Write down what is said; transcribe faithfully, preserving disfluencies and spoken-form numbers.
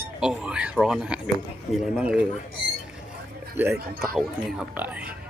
โอ้ยร้อนนะฮะดูมีอะไรบ้างเออ เลื่อยของเก่านี่ครับไป